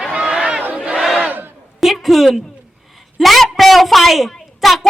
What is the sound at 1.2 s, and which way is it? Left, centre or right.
Battle cry, right.